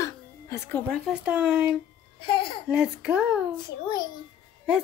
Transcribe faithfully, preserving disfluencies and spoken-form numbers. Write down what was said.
Let's go, breakfast time. Let's go. Let's